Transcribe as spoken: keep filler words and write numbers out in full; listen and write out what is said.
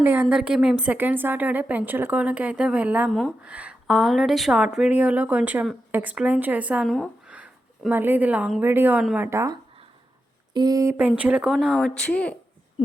అండి అందరికీ. మేము సెకండ్ సాటర్డే పెంచలకోనకి అయితే వెళ్ళాము. ఆల్రెడీ షార్ట్ వీడియోలో కొంచెం ఎక్స్ప్లెయిన్ చేశాను, మళ్ళీ ఇది లాంగ్ వీడియో అనమాట. ఈ పెంచలకోన వచ్చి.